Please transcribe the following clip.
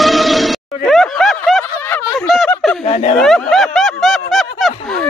धन्यवाद।